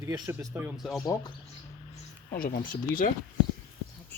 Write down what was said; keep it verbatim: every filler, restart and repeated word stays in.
Dwie szyby stojące obok. Może Wam przybliżę.